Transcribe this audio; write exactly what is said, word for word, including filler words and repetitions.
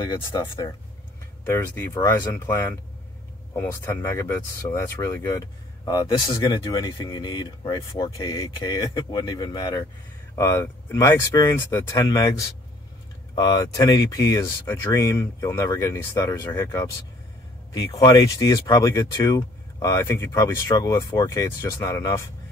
Good stuff there. There's the Verizon plan, almost ten megabits, so that's really good. Uh, this is gonna do anything you need, right? four K, eight K, it wouldn't even matter. Uh, in my experience, the ten megs, uh, ten eighty p is a dream. You'll never get any stutters or hiccups. The Quad H D is probably good too. Uh, I think you'd probably struggle with four K. It's just not enough.